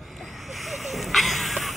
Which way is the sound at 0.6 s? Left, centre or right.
Centre.